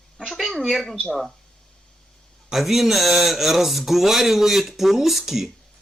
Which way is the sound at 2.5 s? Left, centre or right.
Centre.